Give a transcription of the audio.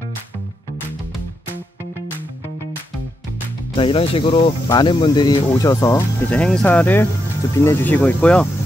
자, 이런 식으로 많은 분들이 오셔서 이제 행사를 좀 빛내주시고 있고요.